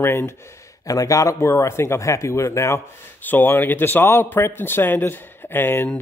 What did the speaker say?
End, and I got it where I think I'm happy with it now. So I'm going to get this all prepped and sanded, and